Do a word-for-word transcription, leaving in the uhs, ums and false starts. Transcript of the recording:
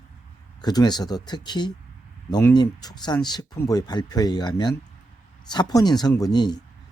그 중에서도 특히 농림축산식품부의 발표에 의하면 사포닌 성분이